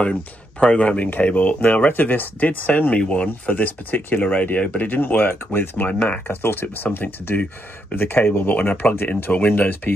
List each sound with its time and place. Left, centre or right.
0.0 s speech: left
1.1 s speech: left
3.0 s speech: left
5.3 s speech: left
5.8 s speech: left
6.2 s speech: left